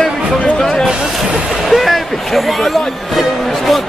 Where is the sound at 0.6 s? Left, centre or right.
Centre.